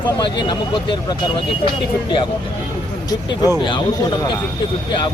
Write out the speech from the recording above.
Confirm ಆಗಿ ನಮಗೆ ಗೊತ್ತಿರೋ ಪ್ರಕಾರವಾಗಿ 50-50 ಆಗುತ್ತೆ. 50-50 ಅವ್ರಿಗೂ ನಮಗೆ 50-50 ಆಗುತ್ತೆ.